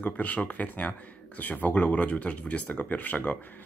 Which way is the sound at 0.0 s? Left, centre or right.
Left.